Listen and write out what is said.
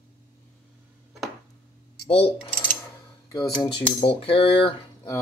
Bolt goes into your bolt carrier.